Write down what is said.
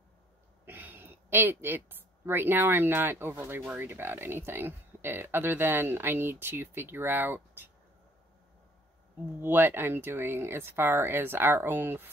It's right now I'm not overly worried about anything other than I need to figure out what I'm doing as far as our own